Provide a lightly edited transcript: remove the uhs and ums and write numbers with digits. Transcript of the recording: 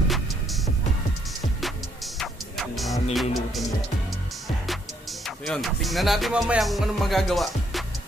Yung mga niluluto nila. So yun, tingnan natin mamaya kung anong magagawa.